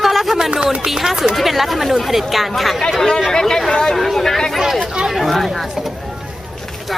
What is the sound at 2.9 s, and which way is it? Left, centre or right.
Chatter, centre.